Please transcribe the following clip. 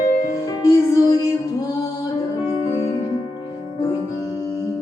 І зорі падали до ніг.